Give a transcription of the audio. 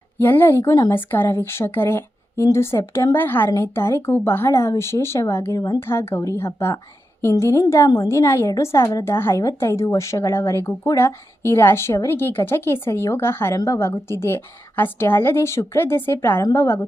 ಎಲ್ಲರಿಗೂ ನಮಸ್ಕಾರ ವೀಕ್ಷಕರೇ. ಇಂದು ಸೆಪ್ಟೆಂಬರ್ 6ನೇ ತಾರೀಕು ಬಹಳ ವಿಶೇಷವಾಗಿರುವಂತಹ ಗೌರಿ ಹಬ್ಬ. ಇಂದಿನಿಂದ ಮುಂದಿನ 2055 ವರ್ಷಗಳವರೆಗೂ ಕೂಡ ಈ ರಾಶಿಯವರಿಗೆ ಗಜಕೇಸರಿ ಯೋಗ ಆರಂಭವಾಗುತ್ತಿದೆ. ಅಷ್ಟೇ ಅಲ್ಲದೆ ಶುಕ್ರದೆಸೆ ಪ್ರಾರಂಭವಾಗುತ್ತಿದೆ.